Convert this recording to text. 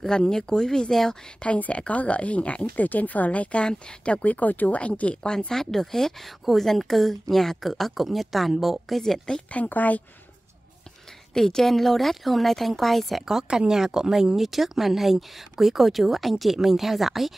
Gần như cuối video, Thanh sẽ có gửi hình ảnh từ trên flycam cho quý cô chú anh chị quan sát được hết khu dân cư, nhà cửa cũng như toàn bộ cái diện tích Thanh quay. Thì trên lô đất hôm nay Thanh quay sẽ có căn nhà của mình như trước màn hình, quý cô chú anh chị mình theo dõi.